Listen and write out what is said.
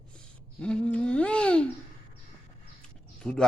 สุดยอด